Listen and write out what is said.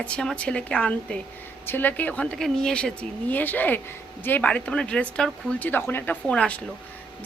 গেছি আমার ছেলেকে আনতে, ছেলেকে ওখান থেকে নিয়ে এসেছি। নিয়ে এসে যে বাড়িতে মানে ড্রেসটা ওর খুলছি, তখন একটা ফোন আসলো।